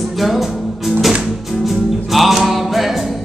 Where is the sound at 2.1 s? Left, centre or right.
Centre.